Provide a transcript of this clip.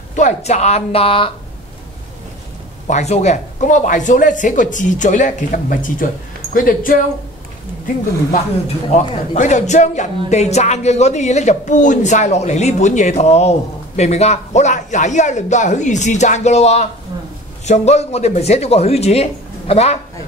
都係讚啊懷素嘅。咁啊懷素咧寫個自序咧，其實唔係自序，佢就將聽到明白？哦，佢就將人哋讚嘅嗰啲嘢咧，就搬晒落嚟呢本嘢度，明唔明啊？好啦，嗱，依家輪到係許御史讚噶咯喎。上個我哋咪寫咗個許字，係咪啊？